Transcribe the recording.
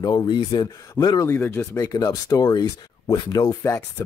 No reason. Literally, they're just making up stories with no facts to